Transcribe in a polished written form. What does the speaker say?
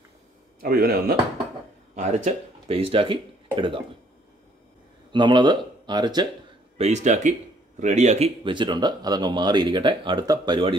അപ്പോൾ ഇവനെ ഒന്ന് അരച്ച് പേസ്റ്റാക്കി എടുക്കാം. നമ്മളത് അരച്ച് പേസ്റ്റാക്കി റെഡിയാക്കി വെച്ചിട്ടുണ്ട്. അതങ്ങ് മാറിയിരിക്കട്ടെ. അടുത്ത പരിപാടി.